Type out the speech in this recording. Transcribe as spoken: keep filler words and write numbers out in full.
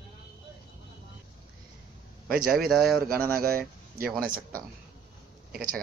भाई जावेद आए और गाना ना गाए, ये हो नहीं सकता। एक अच्छा।